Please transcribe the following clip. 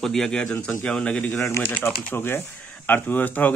दिया गया, जनसंख्या और नगरीकरण में टॉपिक्स हो गया, अर्थव्यवस्था हो।